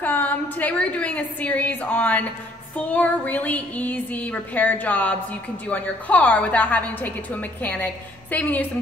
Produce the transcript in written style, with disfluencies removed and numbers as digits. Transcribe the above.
Today we're doing a series on 4 really easy repair jobs you can do on your car without having to take it to a mechanic, saving you some